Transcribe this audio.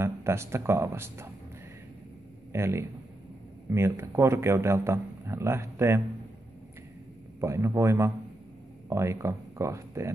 Tästä kaavasta. Eli miltä korkeudelta hän lähtee, painovoima, aika kahteen.